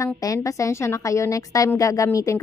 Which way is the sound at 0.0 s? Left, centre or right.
Left.